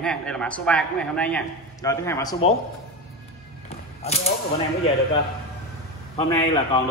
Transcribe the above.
Ha. Đây là mã số 3 của ngày hôm nay nha. Rồi tiếp theo mã số 4. Mã số 4 thì bên em có về được hôm nay là còn.